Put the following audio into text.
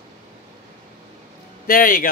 There you go.